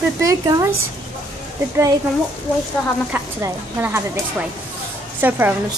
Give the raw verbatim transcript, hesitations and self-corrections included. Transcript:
Bit big, guys. Bit big. And what way should I have my cat today? I'm gonna have it this way. So proud of.